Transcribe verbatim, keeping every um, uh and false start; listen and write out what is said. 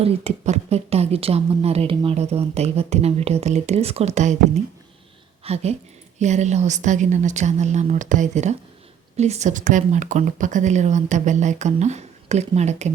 ರೀತಿ ಪರ್ಫೆಕ್ಟಾಗಿ ಜಾಮೂನ್ನ ರೆಡಿ ಮಾಡೋದು ಅಂತ ಇವತ್ತಿನ ವಿಡಿಯೋದಲ್ಲಿ ತಿಳಿಸ್ಕೊಡ್ತಾ ಇದ್ದೀನಿ. ಹಾಗೆ ಯಾರೆಲ್ಲ ಹೊಸದಾಗಿ ನನ್ನ ಚಾನಲ್ನ ನೋಡ್ತಾ ಇದ್ದೀರಾ, ಪ್ಲೀಸ್ ಸಬ್ಸ್ಕ್ರೈಬ್ ಮಾಡಿಕೊಂಡು ಪಕ್ಕದಲ್ಲಿರುವಂಥ ಬೆಲ್ ಐಕನ್ನ ಕ್ಲಿಕ್ ಮಾಡೋಕ್ಕೆ.